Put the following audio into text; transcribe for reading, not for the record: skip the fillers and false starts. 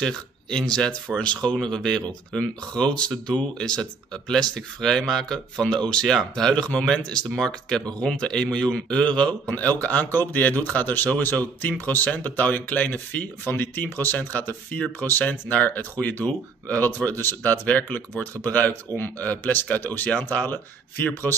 Zich inzet voor een schonere wereld. Hun grootste doel is het plastic vrijmaken van de oceaan. Het huidige moment is de market cap rond de 1 miljoen euro. Van elke aankoop die jij doet gaat er sowieso 10%, betaal je een kleine fee. Van die 10% gaat er 4% naar het goede doel. Wat dus daadwerkelijk wordt gebruikt om plastic uit de oceaan te halen. 4%